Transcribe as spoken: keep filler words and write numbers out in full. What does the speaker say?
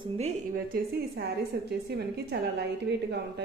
ఇవి వచ్చేసి ఈ శారీస్ వచ్చేసి మనకి చాలా లైట్ వెయిట్గా ఉంటాయి.